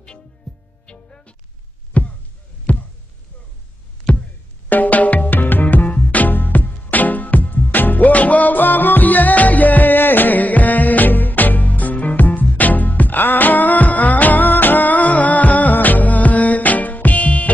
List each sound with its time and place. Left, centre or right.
0.8 s music: left
1.9 s a sound: left
4.1 s music: left
4.6 s music: left
5.9 s music: left